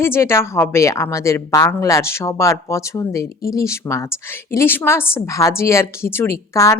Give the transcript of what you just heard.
যেটা হবে আমাদের বাংলার সবার পছন্দের ইলিশ মাছ। ইলিশ মাছ ভাজি আর খিচুড়ি কার